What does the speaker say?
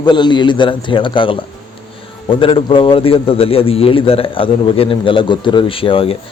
ಬೈಬಲಲ್ಲಿ ಹೇಳಿದ್ದಾರೆ ಅಂತ ಹೇಳೋಕ್ಕಾಗಲ್ಲ. ಒಂದೆರಡು ಪ್ರವಾದಿಗ್ರಂಥದಲ್ಲಿ ಅದು ಹೇಳಿದ್ದಾರೆ, ಅದರ ಬಗ್ಗೆ ನಿಮಗೆಲ್ಲ ಗೊತ್ತಿರೋ ವಿಷಯವಾಗಿ.